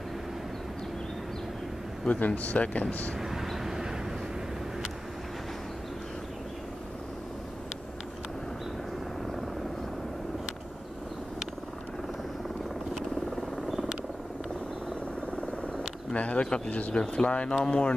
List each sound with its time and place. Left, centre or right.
2.0 s speech: left
3.2 s vehicle: centre
13.7 s vehicle: centre
16.1 s a sound: left
16.4 s speech: left